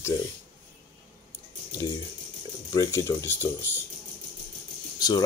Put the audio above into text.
The breakage of the stones. So.